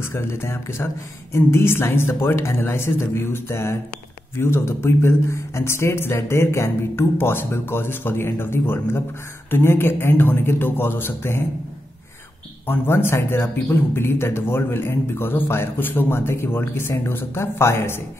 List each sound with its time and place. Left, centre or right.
0.0 s a man's voice: left
12.6 s a man's voice: left